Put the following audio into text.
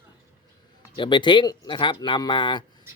อย่าไปทิ้งนะครับนำมา